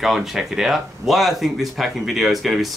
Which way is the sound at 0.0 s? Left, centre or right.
Centre.